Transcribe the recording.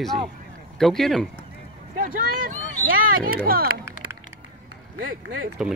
Go get him. Go Giants! Yeah, good call. Nick, Nick. So many.